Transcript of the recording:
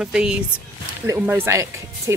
Of these little mosaic tea